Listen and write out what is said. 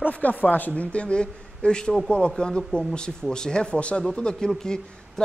Para ficar fácil de entender, eu estou colocando como se fosse reforçador tudo aquilo que